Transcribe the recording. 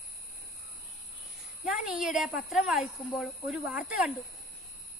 ഞാൻ ഈയിടെ പത്രം വായിക്കുമ്പോൾ ഒരു വാർത്ത കണ്ടു.